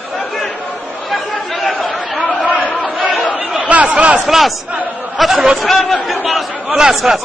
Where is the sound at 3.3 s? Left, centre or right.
Right.